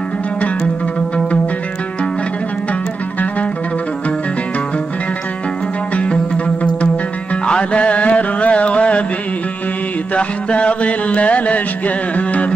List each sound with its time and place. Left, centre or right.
5.9 s music: left
10.1 s music: left
12.2 s carnatic music: left